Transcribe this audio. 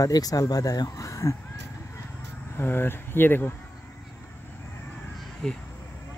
एक साल बाद आया हूँ। और ये देखो ये।